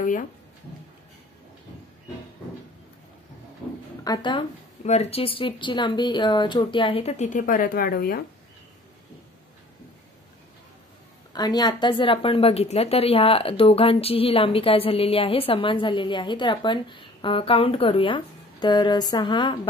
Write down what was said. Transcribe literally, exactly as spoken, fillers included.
आता वरची स्ट्रीपची लांबी छोटी आहे तर तिथे परत वाढवूया. आणि आता जर आपण बघितलं तर ह्या दोघांचीही लांबी काय झालेली आहे, समान झालेली आहे. तर आपण काउंट करूया. तर सहा.